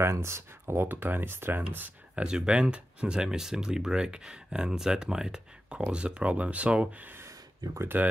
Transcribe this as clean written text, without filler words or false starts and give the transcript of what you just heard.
A lot of tiny strands. As you bend, they may simply break, and that might cause the problem. So you could